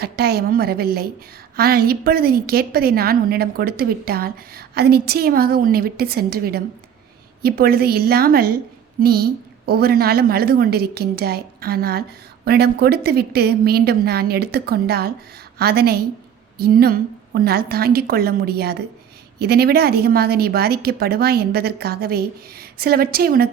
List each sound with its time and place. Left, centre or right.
0.0 s a woman's voice: right